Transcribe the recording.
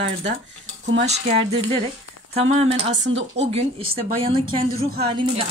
Kumaş gerdirilerek tamamen aslında o gün işte bayanın kendi ruh halini de.